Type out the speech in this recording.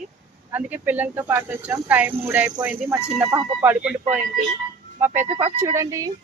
అందుకే పిల్లలతో పాటు వచ్చాం. టైం 3 అయిపోయింది. మా చిన్న పాప పడుకుండిపోయింది. మా పెద్ద పాప చూడండి.